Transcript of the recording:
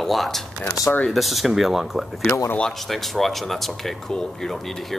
A lot. And sorry, this is going to be a long clip. If you don't want to watch, thanks for watching. That's okay, cool. You don't need to hear